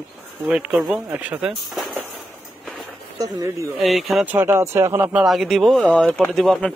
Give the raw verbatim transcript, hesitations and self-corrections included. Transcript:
Wait করব একসাথে। এইখানে ছয়টা আছে, এখন আপনার আগে দিব, এরপরে দিব আপনার।